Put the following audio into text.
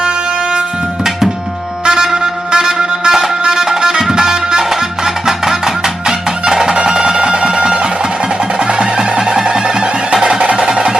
(no speech)